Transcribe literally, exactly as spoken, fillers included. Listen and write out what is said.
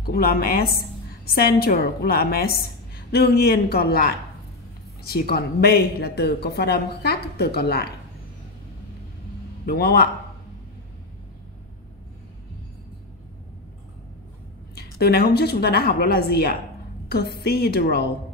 Cũng là âm S. Center cũng là âm S. Đương nhiên còn lại chỉ còn B là từ có phát âm khác các từ còn lại. Đúng không ạ? Từ này hôm trước chúng ta đã học đó là gì ạ? Cathedral.